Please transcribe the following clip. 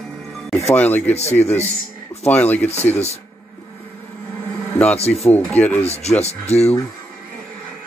We finally get to see this. Finally get to see this Nazi fool get his just due.